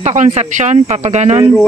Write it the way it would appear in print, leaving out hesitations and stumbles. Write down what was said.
Pa-Concepcion, papaganon. Pero